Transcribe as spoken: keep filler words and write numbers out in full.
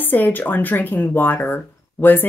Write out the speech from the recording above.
Message on drinking water was